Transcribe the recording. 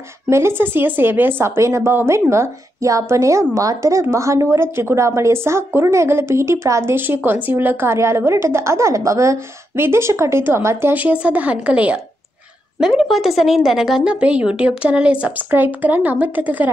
මෙලෙස සිය සේවය සපයන බව මෙන්ම යාපනය, මාතර, මහනුවර, ත්‍රිකුණාමලය සහ කුරුණෑගල පිහිටි ප්‍රාදේශීය කොන්සියුලර් කාර්යාලවලටද අදාළ බව විදේශ කටයුතු අමාත්‍යාංශය සඳහන් කළේය. මෙවැනි පුවත් සැනින් දැනගන්න අපේ YouTube චැනලය සබ්ස්ක්‍රයිබ් කරන්න අමතක කරන්න.